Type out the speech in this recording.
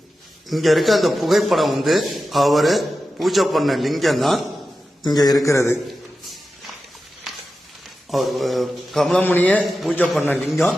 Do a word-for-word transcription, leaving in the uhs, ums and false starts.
இங்க இருக்க அந்த புகைப்படம் வந்து அவர் பூஜை பண்ண லிங்கம் தான் இங்க இருக்கிறது. அவர் கமலமுனியே பூஜை பண்ண லிங்கம்.